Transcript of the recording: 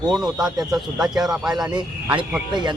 कोण होता त्याचा सुद्धा चेहरा पाहिला नाही आणि फक्त.